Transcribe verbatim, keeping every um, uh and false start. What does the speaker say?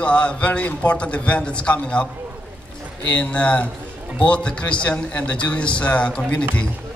A very important event that's coming up in uh, both the Christian and the Jewish uh, community.